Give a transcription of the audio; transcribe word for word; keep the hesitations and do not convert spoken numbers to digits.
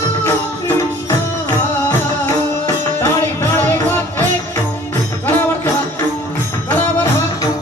कृष्ण. टाळी, टाळी, एक हात, एक. करा वरती हात, करा वर हात.